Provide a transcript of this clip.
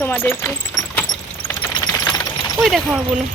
তোমাদেরকে। ওই দেখো আমার বোন।